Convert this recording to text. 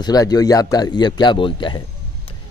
दूसरा जो ये आपका ये क्या बोलते हैं।